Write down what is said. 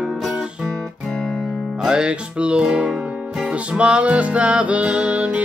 I explored the smallest avenue.